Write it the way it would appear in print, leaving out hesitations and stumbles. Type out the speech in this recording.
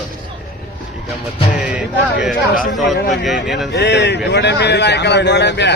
ಈಗ ಮತ್ತೆ ನಿಮಗೆ ದಾಸೋಹದ ಬಗ್ಗೆ ಇನ್ನೇನು ಅನ್ಸುತ್ತೆ ನಿಮ್ಗೆ?